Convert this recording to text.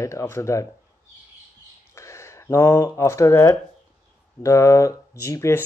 After that, now after that, the GPS.